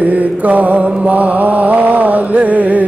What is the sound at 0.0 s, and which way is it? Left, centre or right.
Mantra, right.